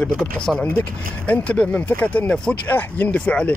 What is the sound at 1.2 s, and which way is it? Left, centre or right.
Speech, left.